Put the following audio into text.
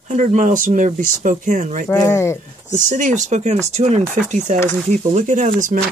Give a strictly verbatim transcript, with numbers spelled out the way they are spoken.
hundred miles from there would be Spokane right, right there. The city of Spokane is two hundred fifty thousand people. Look at how this map